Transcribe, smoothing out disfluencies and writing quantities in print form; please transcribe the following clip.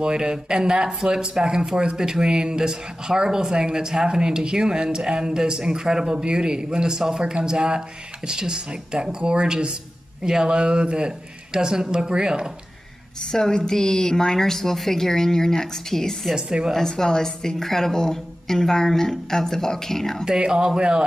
And that flips back and forth between this horrible thing that's happening to humans and this incredible beauty. When the sulfur comes out, it's just like that gorgeous yellow that doesn't look real. So the miners will figure in your next piece. Yes, they will. As well as the incredible environment of the volcano. They all will.